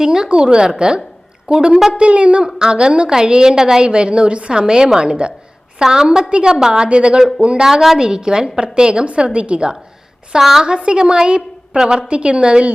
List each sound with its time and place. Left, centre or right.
0.0 s a woman's voice: centre
0.3 s a woman's voice: right
2.0 s a woman's voice: right
2.6 s a woman's voice: right
3.8 s a woman's voice: right
4.5 s a woman's voice: right
5.8 s a woman's voice: centre
6.8 s a woman's voice: right
7.6 s a woman's voice: centre
8.0 s a woman's voice: right
10.3 s a woman's voice: centre
10.6 s a woman's voice: right
12.0 s a woman's voice: right